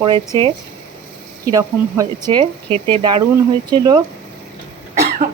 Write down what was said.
করেছে, কীরকম হয়েছে, খেতে দারুণ হয়েছিল।